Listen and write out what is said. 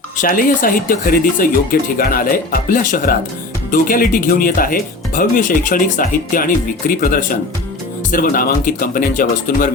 शालेय साहित्य खरेदीचं योग्य ठिकाण आलंय आपल्या शहरात. डोक्यालिटी घेऊन येत आहे भव्य शैक्षणिक साहित्य आणि विक्री प्रदर्शन. सर्व नामांकित कंपन्यांच्या वस्तूंवर.